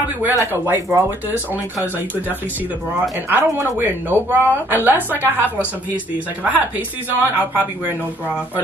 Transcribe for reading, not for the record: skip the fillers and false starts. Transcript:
Probably wear like a white bra with this only because like you could definitely see the bra, and I don't want to wear no bra unless like I have on some pasties. Like if I had pasties on, I'll probably wear no bra or